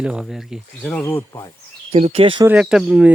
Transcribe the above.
হবে আর কি, যেন রোদ পায়। কিন্তু কেশরে একটা।